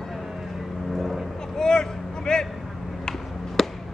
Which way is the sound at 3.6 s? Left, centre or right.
Centre.